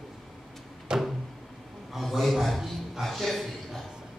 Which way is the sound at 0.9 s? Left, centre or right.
Right.